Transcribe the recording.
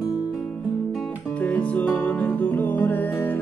Ho teso nel dolore.